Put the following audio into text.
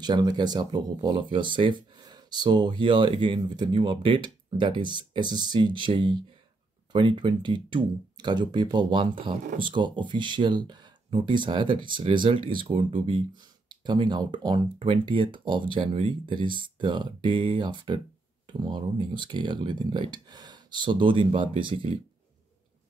Channel में कैसे आप लोग? Hope all of you are safe. So here again with a new update, that is SSC JE 2022 का जो paper 1 था उसका official notice आया that its result is going to be coming out on 20th of January, that is the day after tomorrow, नहीं उसके अगले दिन, right? सो 2 दिन बाद basically.